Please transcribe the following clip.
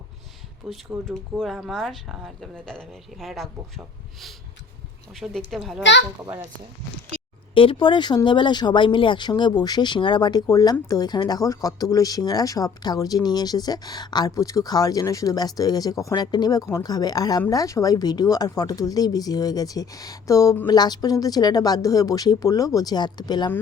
পুচকু ডুকুর আমার আর তোমাদের দাদা ভাইয়ের এখানে রাখবো সব। অবশ্য দেখতে ভালো আছে, কভার আছে। এরপরে সন্ধ্যাবেলা সবাই মিলে একসঙ্গে বসে সিঙ্গারা বাটি করলাম। তো এখানে দেখো কতগুলো সিঙ্গারা সব ঠাকুরজি নিয়ে এসেছে, আর পুচকু খাওয়ার জন্য শুধু ব্যস্ত হয়ে গেছে, কখন একটা নেবে কখন খাবে। আর আমরা সবাই ভিডিও আর ফটো তুলতেই বিজি হয়ে গেছি। তো লাস্ট পর্যন্ত ছেলেটা বাধ্য হয়ে বসেই পড়লো, বলছে আর তো পেলাম না।